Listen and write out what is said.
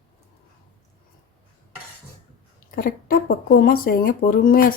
கரெக்டாக பக்குவமாக செய்யுங்க, பொறுமையாக.